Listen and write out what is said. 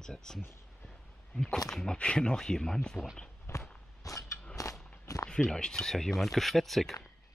Setzen und gucken, ob hier noch jemand wohnt. Vielleicht ist ja jemand geschwätzig.